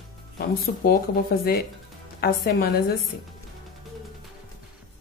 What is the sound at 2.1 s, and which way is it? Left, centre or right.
Speech, left.